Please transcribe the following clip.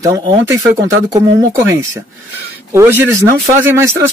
Então, ontem foi contado como uma ocorrência. Hoje eles não fazem mais transporte.